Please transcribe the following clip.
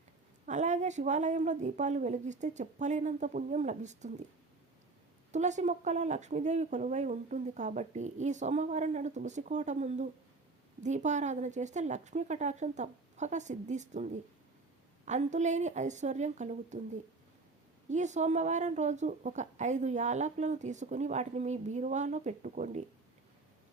అలాగే శివాలయంలో దీపాలు వెలిగిస్తే చెప్పలేనంత పుణ్యం లభిస్తుంది. తులసి మొక్కలో లక్ష్మీదేవి కొలువై ఉంటుంది కాబట్టి ఈ సోమవారం నాడు తులసి కోట ముందు దీపారాధన చేస్తే లక్ష్మీ కటాక్షం తప్పక సిద్ధిస్తుంది. అంతులేని ఐశ్వర్యం కలుగుతుంది. ఈ సోమవారం రోజు ఒక 5 యాలకులను తీసుకుని వాటిని మీ బీరువాలో పెట్టుకోండి.